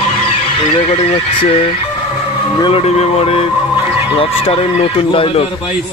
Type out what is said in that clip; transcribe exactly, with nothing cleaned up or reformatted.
Recording হচ্ছে melody memory রকস্টারের নতুন dialogue.